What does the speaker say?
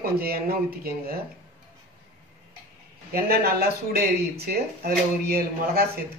கொஞ்சம் எண்ணெய் ஊற்றிக்கோங்க. எண்ணெய் நல்லா சூடேறிடுச்சு. அதில் ஒரு 7 மிளகா சேர்த்து.